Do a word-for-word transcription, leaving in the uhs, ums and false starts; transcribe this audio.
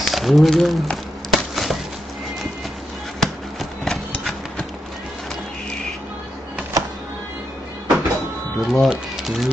Here we go. Good luck. Here